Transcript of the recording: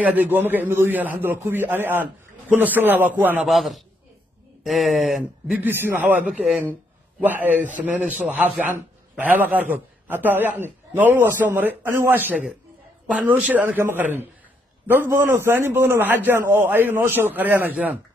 Hadday goomaka imidoo yihiin, alxamdulillah, kuwii ani aan ku nasan lahaa waa kuwaana baadar. BBC waxa waaye marka wax ay sameynayso waxaa fiican waxyaabaha qaarkood hataa yacni nolol waa soo maray. Anigu waa sheegay wax nolosheeda aniga kama qarin. Dad badan oo faaniin badan oo waxaa jiraan oo ayaga noloshooda qaryaana jiraan.